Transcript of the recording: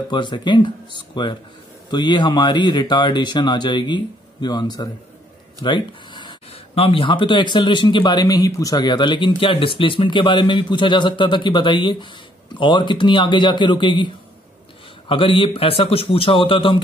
Per second square. तो ये हमारी रिटार्डेशन आ जाएगी, जो आंसर है, राइट। ना अब यहाँ पे तो एक्सेलरेशन के बारे में ही पूछा गया था, लेकिन क्या डिस्प्लेसमेंट के बारे में भी पूछा जा सकता था कि बताइए और कितनी आगे जाके रुकेगी? अगर ये ऐसा कुछ पूछा होता तो हम